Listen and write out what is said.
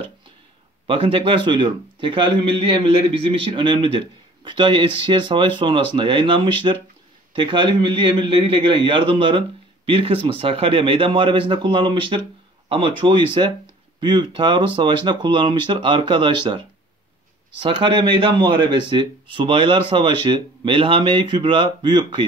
Bakın tekrar söylüyorum. Tekalif-i Milli emirleri bizim için önemlidir. Kütahya Eskişehir Savaşı sonrasında yayınlanmıştır. Tekalif-i Milli emirleriyle gelen yardımların bir kısmı Sakarya Meydan Muharebesi'nde kullanılmıştır. Ama çoğu ise Büyük Taarruz Savaşı'nda kullanılmıştır arkadaşlar. Sakarya Meydan Muharebesi, Subaylar Savaşı, Melhame-i Kübra, Büyük Kıyım.